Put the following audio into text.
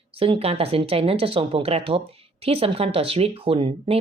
ซึ่งการตัดสินใจนั้นจะส่งผลกระทบที่สำคัญต่อชีวิตคุณใน